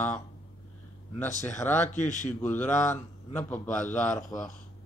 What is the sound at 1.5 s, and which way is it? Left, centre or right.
Speech, centre.